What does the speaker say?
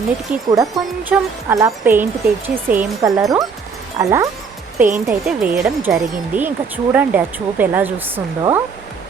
అన్నిటికీ కూడా కొంచెం అలా పెయింట్ తెచ్చి సేమ్ కలరు అలా పెయింట్ అయితే వేయడం జరిగింది. ఇంకా చూడండి ఆ చూపు ఎలా చూస్తుందో.